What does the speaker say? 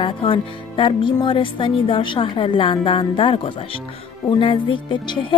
سرطان در بیمارستانی در شهر لندن درگذشت. او نزدیک به 40.